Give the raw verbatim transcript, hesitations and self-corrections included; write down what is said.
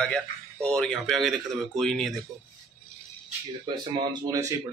आ गया। और यहाँ पे आगे देखा तो भाई कोई नहीं है। देखो ये देखो ऐसे सामान सुन ऐसे ही पड़े।